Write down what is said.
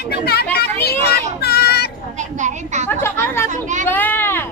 Nek mbake takut. Pojok langsung dua.